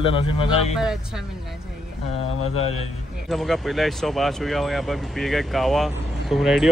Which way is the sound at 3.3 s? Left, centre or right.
Centre.